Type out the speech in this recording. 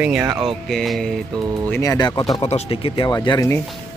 Ya, oke, itu ini ada kotor-kotor sedikit ya, wajar ini.